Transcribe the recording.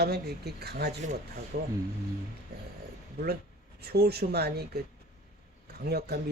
그렇게 강하지 못하고 물론 소수만이 그 강력한.